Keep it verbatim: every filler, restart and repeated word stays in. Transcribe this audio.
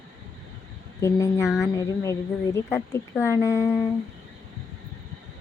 പിന്നെ ഞാനൊരു മെഴുകുതിരി കത്തിക്കുവാണ്.